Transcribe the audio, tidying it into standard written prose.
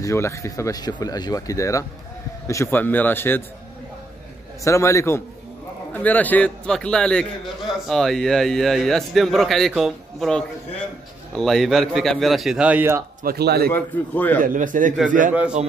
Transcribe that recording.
جولة خفيفة باش تشوفوا الأجواء كي دايرة. نشوفوا عمي رشيد. السلام عليكم عمي رشيد، تبارك الله عليك. يا يا يا سيدي، مبروك عليكم، مبروك. الله يبارك فيك عمي رشيد. ها هي، تبارك الله عليك. يبارك فيك خويا. لاباس عليك؟ مزيان.